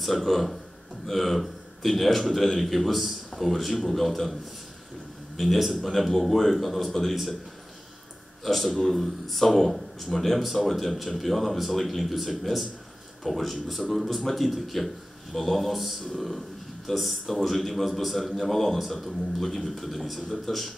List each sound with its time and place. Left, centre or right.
0.0 s a man's voice: centre
5.4 s a man's voice: centre
8.5 s a man's voice: centre
10.4 s a man's voice: centre
10.7 s a man's voice: centre